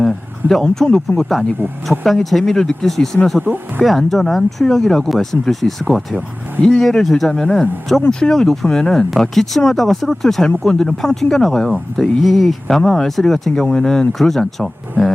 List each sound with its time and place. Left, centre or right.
0.0 s speech: centre
3.5 s speech: right
3.8 s speech: centre